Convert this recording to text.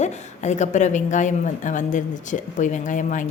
அதுக்கப்புறம் வெங்காயம் வந்துருந்துச்சு, போய் வெங்காயம் வாங்கி.